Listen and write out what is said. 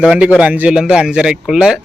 இந்த வண்டிக்கு ஒரு 5லேருந்து 5.5க்குள்ளே.